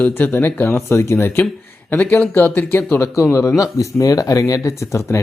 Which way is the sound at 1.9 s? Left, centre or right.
Left.